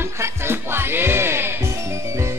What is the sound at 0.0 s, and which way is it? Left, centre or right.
Music, right.